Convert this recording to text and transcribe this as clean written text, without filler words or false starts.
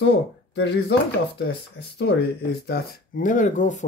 So the result of this story is that never go for